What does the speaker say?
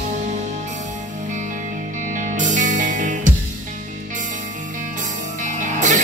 (no speech)